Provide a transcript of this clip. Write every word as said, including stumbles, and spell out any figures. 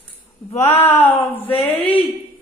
Wow, very.